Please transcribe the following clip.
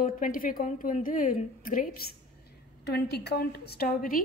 25 count வந்து grapes, 20 count strawberry.